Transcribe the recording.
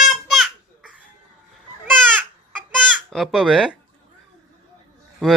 아빠 왜?